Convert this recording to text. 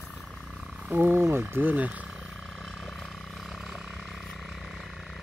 Oh my goodness.